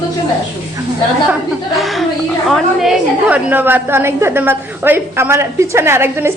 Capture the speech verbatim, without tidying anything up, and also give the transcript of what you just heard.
চলে আসুক, যারা তাদের ভিতরে এখনো ই অনেক ধন্যবাদ, অনেক ধন্যবাদ। ওই আমার পিছনে আরেকজন।